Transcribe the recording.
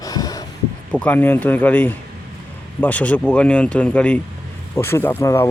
পোকা নিয়ন্ত্রণকারী বা শোষক পোকা নিয়ন্ত্রণকারী ওষুধ আপনারা।